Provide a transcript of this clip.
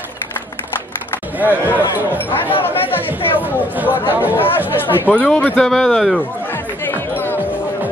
Aj malo medalje te u ruku, gotovo. I poljubite medalju.